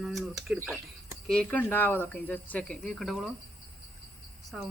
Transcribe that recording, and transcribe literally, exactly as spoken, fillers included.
നുറുക്കിയെടുക്കട്ടെ. Cake ഉണ്ടാവും അതൊക്കെ. ഇതിന്റെ ഒച്ചയൊക്കെ കേൾക്കണ്ടോളൂ. സൗണ്ട്.